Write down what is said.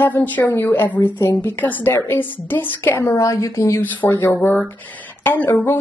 Haven't shown you everything because there is this camera you can use for your work and a room.